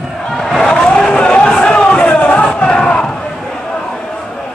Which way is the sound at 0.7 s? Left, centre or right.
Centre.